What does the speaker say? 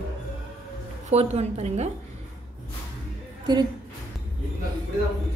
Fourth one பாருங்கள், திரு.